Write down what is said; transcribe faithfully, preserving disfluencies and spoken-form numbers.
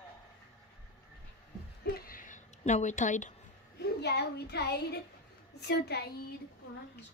Now we're tied. Yeah, we tied. So tired.